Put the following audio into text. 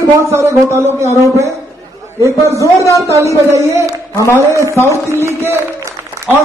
बहुत सारे घोटालों के आरोप हैं। एक बार जोरदार ताली बजाइए हमारे साउथ दिल्ली के और।